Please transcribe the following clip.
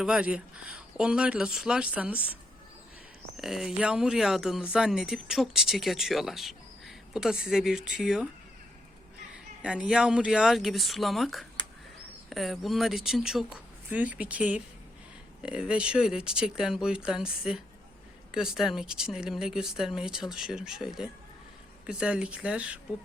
Var ya, onlarla sularsanız yağmur yağdığını zannedip çok çiçek açıyorlar. Bu da size bir tüyo. Yani yağmur yağar gibi sulamak bunlar için çok büyük bir keyif. Ve şöyle çiçeklerin boyutlarını size göstermek için elimle göstermeye çalışıyorum. Şöyle güzellikler bu.